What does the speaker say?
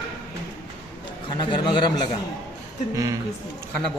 खाना गर्मा गर्म लगा। खाना।